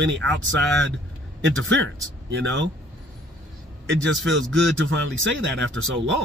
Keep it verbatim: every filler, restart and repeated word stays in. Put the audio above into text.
Any outside interference, you know? It just feels good to finally say that after so long.